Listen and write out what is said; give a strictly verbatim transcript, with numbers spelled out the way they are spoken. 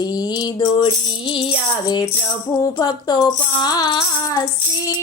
દોડી આવે પ્રભુ ભક્તો પાસ.